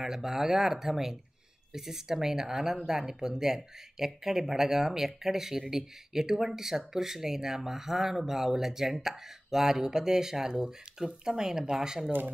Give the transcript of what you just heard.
బాగా అర్థమైంది. విశిష్టమైన ఆనందాన్ని పొందాను. ఎక్కడి బడగాం, ఎక్కడి షిరిడి, ఎటువంటి సత్పురుషులైన మహానుభావుల జంట. వారి ఉపదేశాలు క్లుప్తమైన భాషలో.